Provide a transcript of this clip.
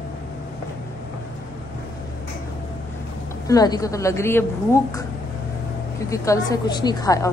अब्दुल हादी को तो लग रही है भूख, क्योंकि कल से कुछ नहीं खाया।